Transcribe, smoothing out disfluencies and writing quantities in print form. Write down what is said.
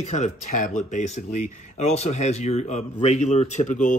Kind of tablet, basically. It also has your regular, typical